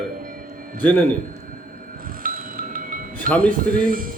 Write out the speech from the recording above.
জেনে নিন। স্বামী স্ত্রী।